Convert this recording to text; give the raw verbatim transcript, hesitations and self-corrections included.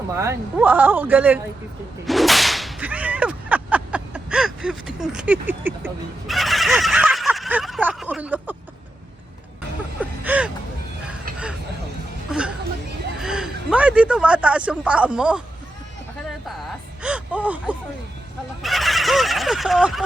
Naman. Wow, galing. Ay, fifteen K. fifteen K. Naka-wheelchair. Ulo. Ma, di tumataas yung paa mo. Akala na taas? Oo. Ay, sorry. Akala ko.